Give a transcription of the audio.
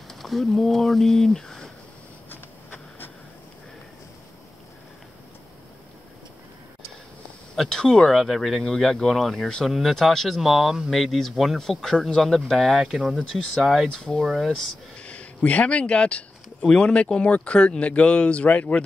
Good morning. A tour of everything that we got going on here. So Natasha's mom made these wonderful curtains on the back and on the two sides for us. We haven't got, we want to make one more curtain that goes right where